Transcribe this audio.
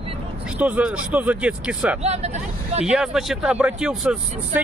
Что за детский сад? Я, значит, обратился с